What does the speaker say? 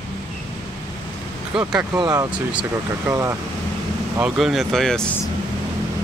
Coca-Cola, oczywiście Coca-Cola. A ogólnie to jest.